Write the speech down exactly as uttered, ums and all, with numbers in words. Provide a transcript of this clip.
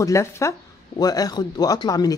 لفة واخد واطلع من.